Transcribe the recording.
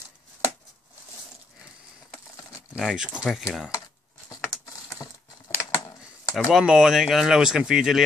Now he's quick, you know. And one more, and then Lewis can feed you.